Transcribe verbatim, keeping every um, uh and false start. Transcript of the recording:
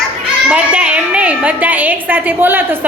બધા એમ નહીં, બધા એક સાથે બોલો તો.